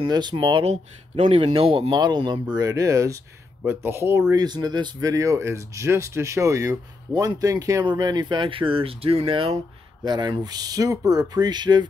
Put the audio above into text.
In this model, I don't even know what model number it is, but the whole reason of this video is just to show you one thing camera manufacturers do now that I'm super appreciative.